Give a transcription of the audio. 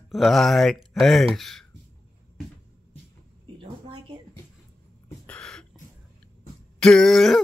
Like this. You don't like it? Do.